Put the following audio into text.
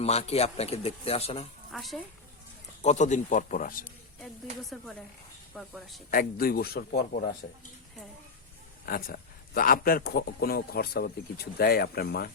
মা কি আপনাকে দেখতে আসে না? আসে। কতদিন পর পর আসে? 1-2 বছর পরে পর পর আসে। 1-2 বছর পর পর আসে? হ্যাঁ। আচ্ছা, তো আপনার কোনো খরচাপাতি কিছু দেয় আপনার মা?